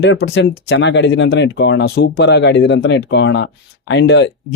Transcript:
100% ಚೆನ್ನಾಗಿ ಆಡಿದಿರ ಅಂತಲೇ ಇಟ್ಕೊಳ್ಳೋಣ, ಸೂಪರ್ ಆಗಿ ಆಡಿದಿರ ಅಂತಲೇ ಇಟ್ಕೊಳ್ಳೋಣ. ಆ್ಯಂಡ್.